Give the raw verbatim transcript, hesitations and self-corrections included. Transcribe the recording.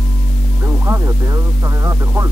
מאוחר יותר שררה בכל